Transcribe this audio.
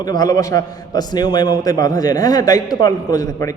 ভালোবাসা বা স্নেহ মায়া মমতায় বাঁধা যায় না। হ্যাঁ হ্যাঁ, দায়িত্ব পালন করা যেতে পারে।